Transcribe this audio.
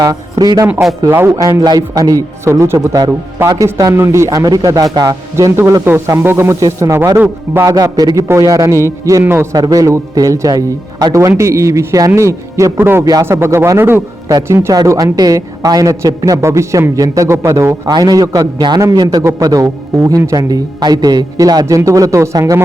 Freedom of love and life అని సొల్లు చెబుతారు. పాకిస్తాన్ నుండి అమెరికా దాకా జంతువులతో సంభోగము చేస్తున్న వారు బాగా పెరిగిపోయారని ఎన్నో సర్వేలు తేల్చాయి. అటువంటి ఈ విషయాన్ని ఎప్పుడో వ్యాస భగవానుడు రచించాడు అంటే ఆయన చెప్పిన భవిష్యం ఎంత గొప్పదో, ఆయన యొక్క జ్ఞానం ఎంత గొప్పదో ఊహించండి. అయితే ఇలా జంతువులతో సంగమం